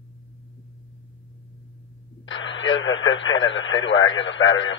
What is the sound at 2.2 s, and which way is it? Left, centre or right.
Speech, left.